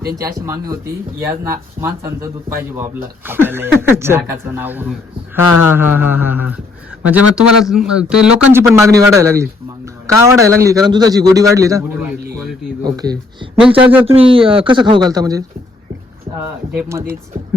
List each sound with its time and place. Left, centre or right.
0.2 s speech: centre
13.6 s speech: centre
14.1 s speech: right
16.7 s speech: centre